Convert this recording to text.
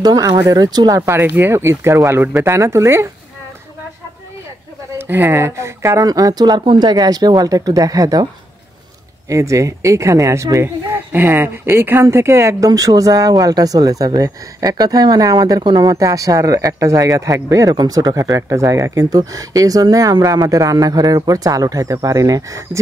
একদম আমাদের ওই চুলার পাড়ে গিয়ে ঈদগার ওয়াল উঠবে, তাই না তুলি? হ্যাঁ, কারণ চুলার কোন জায়গায় আসবে ওয়ালটা একটু দেখায় দাও। এই যে এইখানে আসবে, হ্যাঁ এইখান থেকে একদম সোজা ওয়ালটা চলে যাবে। এক কথায় মানে আমাদের কোনো মতে আসার একটা জায়গা থাকবে, এরকম ছোটোখাটো একটা জায়গা। কিন্তু এই জন্যে আমরা আমাদের রান্নাঘরের উপর চাল উঠাইতে পারি না।